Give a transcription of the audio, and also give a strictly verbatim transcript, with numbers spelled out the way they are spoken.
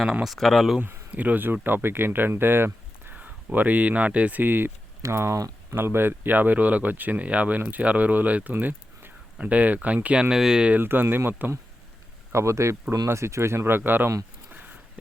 నమస్కారాలు. ఈరోజు టాపిక్ ఏంటంటే వరి నాటేసి నలభై యాభై రోజులకు వచ్చింది. యాభై నుంచి అరవై రోజులు అవుతుంది. అంటే కంకి అనేది వెళ్తుంది మొత్తం. కాకపోతే ఇప్పుడున్న సిచ్యువేషన్ ప్రకారం.